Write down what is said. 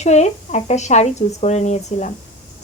হয়ে একটা শাড়ি চুজ করে নিয়েছিলাম।